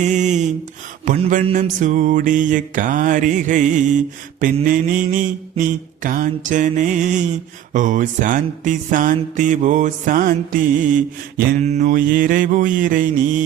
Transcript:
பொன்வண்ணம் சூடிய காரிகை பெண்ணே நீ நீ நீ காஞ்சனே. ஓ சாந்தி சாந்தி ஓ சாந்தி, என் உயிரை உயிரை நீ.